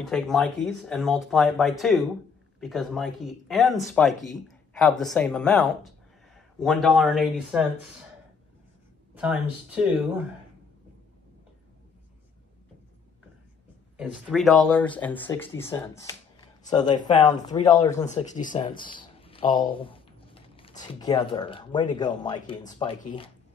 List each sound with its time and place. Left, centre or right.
0.0 s speech: centre
9.1 s speech: centre
13.9 s speech: centre